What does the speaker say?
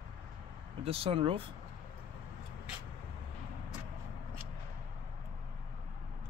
With the sunroof.